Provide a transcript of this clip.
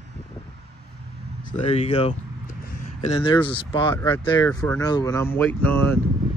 So there you go. And then there's a spot right there for another one. I'm waiting on.